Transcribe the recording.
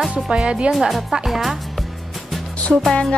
Supaya dia nggak retak ya. Supaya nggak